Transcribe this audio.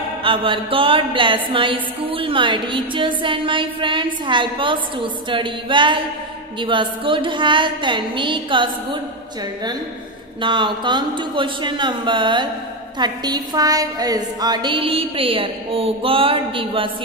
Our God bless my school, my teachers and my friends. Help us to study well, give us good health and make us good children. Now come to question number 35 is our daily prayer. O God, give us